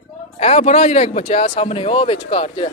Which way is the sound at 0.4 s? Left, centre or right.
Centre.